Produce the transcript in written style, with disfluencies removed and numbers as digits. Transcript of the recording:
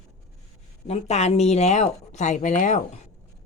น้ำตาลมีแล้วใส่ไปแล้ว